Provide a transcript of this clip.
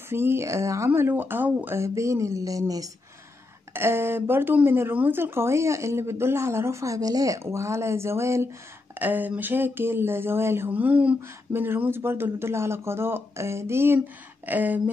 في عمله أو بين الناس. برضو من الرموز القوية اللي بتدل على رفع بلاء وعلى زوال مشاكل، زوال هموم. من الرموز برضو اللي بتدل على قضاء دين.